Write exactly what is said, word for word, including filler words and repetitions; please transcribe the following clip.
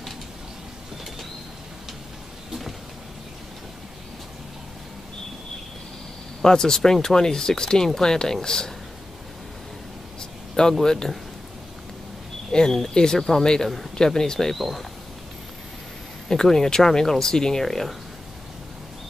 Lots of spring twenty sixteen plantings. Dogwood and Acer palmatum, Japanese maple, including a charming little seating area.